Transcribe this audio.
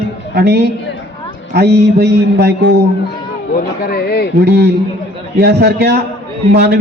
आणि आई, बहीण, बायको, वडील यासारख्या मानवी.